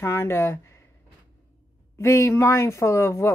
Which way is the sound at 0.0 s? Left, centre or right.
Left.